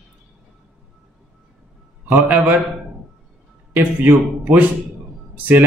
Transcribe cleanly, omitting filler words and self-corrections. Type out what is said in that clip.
However, if you push